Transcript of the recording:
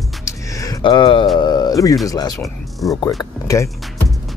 Let me give you this last one real quick, okay?